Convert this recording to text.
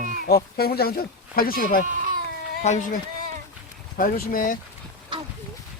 형 혼자, 혼자. 발 조심해, 발. 발 조심해. 발 조심해.